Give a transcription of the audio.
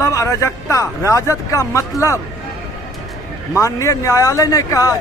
अराजकता, राजद का मतलब माननीय न्यायालय ने कहा।